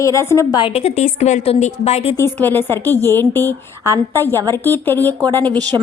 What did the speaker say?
ధీరజ్ని బయటకు తీసుకువెళ్తుంది. బయటకు తీసుకువెళ్ళేసరికి ఏంటి అంతా ఎవరికీ తెలియకూడని విషయం.